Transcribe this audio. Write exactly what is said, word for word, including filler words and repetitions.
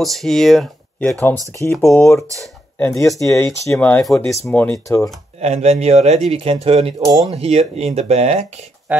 Here, here comes the keyboard, and here's the H D M I for this monitor. And when we are ready, we can turn it on here in the back.